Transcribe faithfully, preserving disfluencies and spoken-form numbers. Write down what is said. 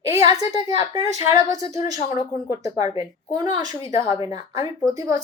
এই আচারটাকে আপনারা সারা বছর ধরে সংরক্ষণ করতে পারবেন, কোনো অসুবিধা হবে না। আমি প্রতি বছর।